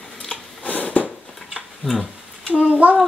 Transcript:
Ngon quá.